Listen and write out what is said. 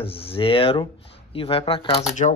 Zero e vai para casa de alguém.